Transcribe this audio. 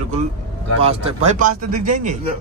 बिल्कुल पास तक भाई, पास तक दिख जाएंगे।